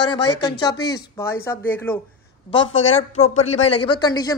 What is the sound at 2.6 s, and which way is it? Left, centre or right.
Speech, left.